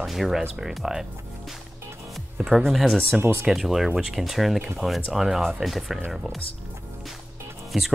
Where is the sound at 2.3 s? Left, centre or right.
Centre.